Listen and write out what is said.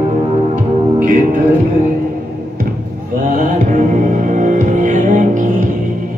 के तले वादे हैं किए।